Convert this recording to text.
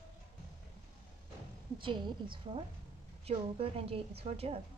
J is for joker and J is for jug.